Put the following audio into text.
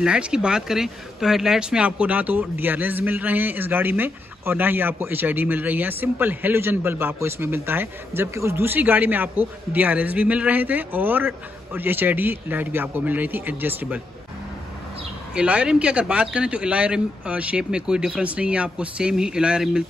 Lights की बात करें तो हेडलाइट्स में आपको ना तो DRLs मिल रहे हैं इस गाड़ी में और ना ही आपको HID मिल रही है। Simple halogen bulb आपको इसमें मिलता है, जबकि उस दूसरी गाड़ी में आपको DRLs भी मिल रहे थे और HID light भी आपको मिल रही थी adjustable. Alloy rim की अगर बात करें तो alloy rim shape में कोई डिफरेंस नहीं है, आपको सेम ही एलॉय रिम मिलता।